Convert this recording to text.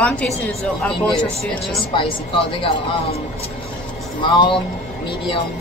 I'm tasting is a bunch of seasoning. Extra spicy because they got mild, medium.